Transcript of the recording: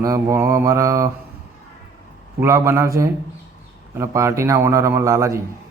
અને ભણો અમારા પુલાવ બનાવશે અને પાર્ટીના ઓનર અમારા લાલાજી.